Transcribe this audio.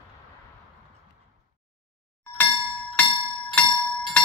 (no speech)